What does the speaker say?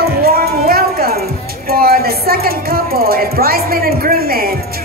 Warm welcome for the second couple at bridesmaid and groomsmen.